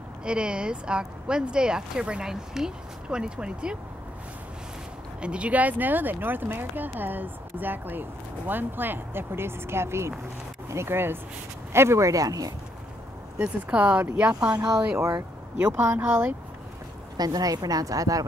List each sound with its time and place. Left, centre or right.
0.2 s a woman's voice: centre
5.2 s speech: centre; by 12.5 s right
13.4 s speech: right
15.0 s a woman's voice: right
15.6 s speech: right
17.2 s a woman's voice: right